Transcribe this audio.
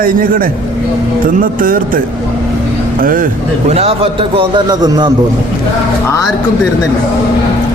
കഴിഞ്ഞിക്കണേ, തിന്ന് തീർത്ത്. കുനാഫ ഒറ്റ കോൻ തന്നെ തിന്നാൻ തോന്നുന്നു, ആർക്കും തരുന്നില്ല.